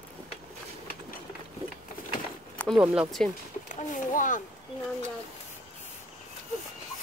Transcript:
A nuam lo chin. A nuam. Nuam lo.